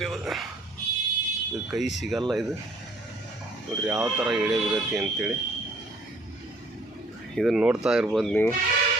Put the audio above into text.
ಇದು ಕೈ ಸಿಗಲ್ಲ ಇದು. ನೋಡ್ರಿ ಯಾವ ಥರ ಎಳೆ ಬಿದ್ದೈತಿ ಅಂತೇಳಿ. ಇದನ್ನು ನೋಡ್ತಾ ಇರ್ಬೋದು ನೀವು.